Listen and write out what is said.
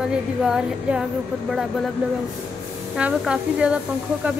वाली दीवार है जहाँ पे ऊपर बड़ा बल्ब लगा हुआ। यहाँ पे काफ़ी ज़्यादा पंखों का भी।